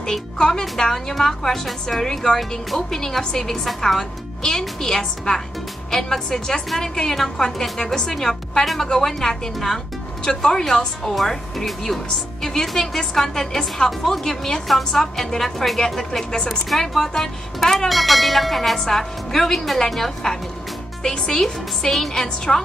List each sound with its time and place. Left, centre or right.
0.4 s speech: centre
21.4 s speech: centre